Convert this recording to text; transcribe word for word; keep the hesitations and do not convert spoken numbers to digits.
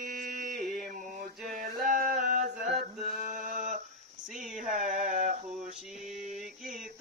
मुझे लज़्ज़त सी है खुशी की।